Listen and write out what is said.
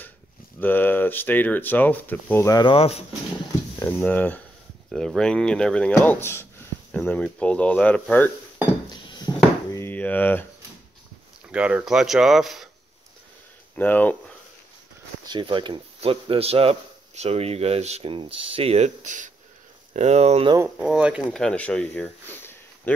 The stator itself, to pull that off, and the ring and everything else. And then we pulled all that apart. We got our clutch off. Now, see if I can flip this up so you guys can see it. Well, no, well, I can kind of show you here.